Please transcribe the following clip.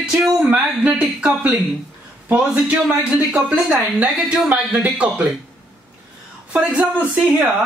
Negative magnetic coupling, positive magnetic coupling and negative magnetic coupling. For example, see here,